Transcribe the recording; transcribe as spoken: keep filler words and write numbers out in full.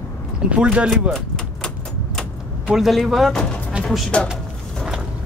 And pull the lever. Pull the lever and push it up.